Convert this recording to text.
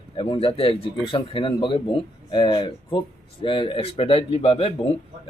ebong jate execution khainani bagwi bung khub expeditely babe bung।